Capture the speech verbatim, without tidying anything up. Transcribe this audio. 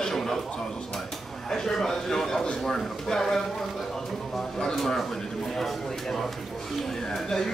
Showing up, so I was just like, you know what, I'll just learn how to play. I'll just learn how to play Digimon. Yeah.